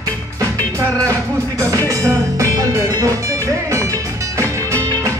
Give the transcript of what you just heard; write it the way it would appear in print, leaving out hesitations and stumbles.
Guitarra acústica César Alberto Cepey.